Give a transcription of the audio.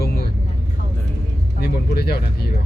ลงมือ นิมนต์พระพุทธเจ้าทันทีเลย